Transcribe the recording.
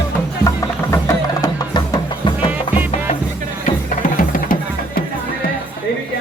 ದಯವಿಟ್ಟು.